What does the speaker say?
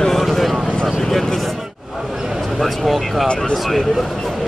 So let's walk this way.